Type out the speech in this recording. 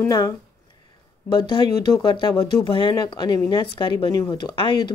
બધા યુદ્ધો કરતાં વધુ ભયાનક અને વિનાશકારી બન્યું હતું. આ યુદ્ધ.